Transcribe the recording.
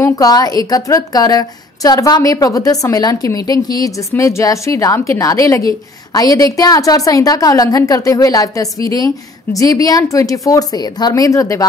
का एकत्रित कर चरवा में प्रबुद्ध सम्मेलन की मीटिंग की, जिसमें जय श्री राम के नारे लगे। आइए देखते हैं आचार संहिता का उल्लंघन करते हुए लाइव तस्वीरें GBN 24 से धर्मेंद्र।